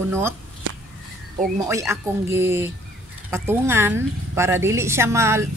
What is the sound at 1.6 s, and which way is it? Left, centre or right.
A woman's voice, centre.